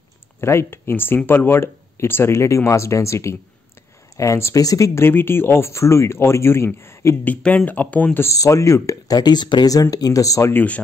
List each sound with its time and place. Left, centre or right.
0.4 s speech: left
5.0 s speech: left
7.2 s speech: left
8.4 s speech: left
9.1 s speech: left
10.5 s speech: left